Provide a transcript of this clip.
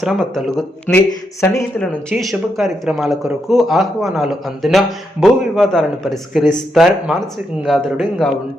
శ్రమ తొలగుతుంది. సన్నిహితుల నుంచి శుభ కార్యక్రమాల కొరకు ఆహ్వానాలు అందున భూ వివాదాలను పరిష్కరిస్తారు. మానసికంగా దృఢంగా ఉంటారు.